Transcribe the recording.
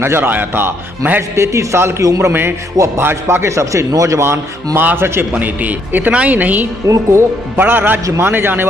नजर आया था। महज 33 साल की उम्र में वह भाजपा के सबसे नौजवान महासचिव बने थे। इतना ही नहीं, उनको बड़ा राज्य माने जाने